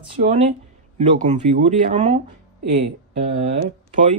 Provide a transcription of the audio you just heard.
Lo configuriamo e poi.